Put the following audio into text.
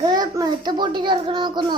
മേത്ത് പൊട്ടി ചേർക്കണ നോക്കുന്നു.